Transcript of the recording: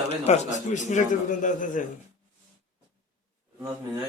Patrz, spójrz, jak to wygląda na zewnątrz. No zmieniaj.